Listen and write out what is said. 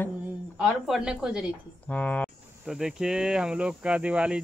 और फोड़ने खोज रही थी। हाँ तो देखिए हम लोग का दिवाली।